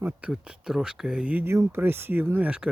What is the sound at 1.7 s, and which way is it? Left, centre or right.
Speech, right.